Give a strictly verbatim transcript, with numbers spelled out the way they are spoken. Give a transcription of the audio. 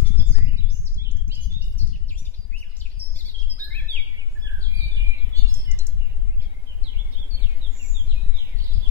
(no speech)